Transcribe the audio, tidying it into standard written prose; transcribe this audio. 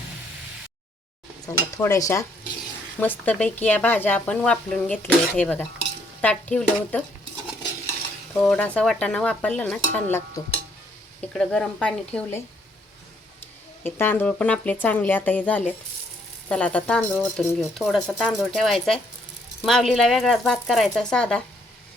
चला, थोड्याशा मस्तपैकी या भाज्या आपण वापरून घेतल्या आहेत. हे बघा, ताट ठेवलं होतं. थोडासा वाटाणा वापरला ना छान लागतो. इकडं गरम पाणी ठेवले. हे तांदूळ पण आपले चांगले आता हे झालेत. चला, आता तांदूळ ओतून घेऊ. थोडासा तांदूळ ठेवायचा आहे. माऊलीला वेगळाच भात करायचा आहे साधा.